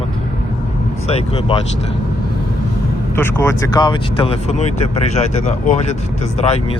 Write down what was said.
От. Все, як ви бачите. Тож, кого цікавить, телефонуйте, приїжджайте на огляд, тест-драйв.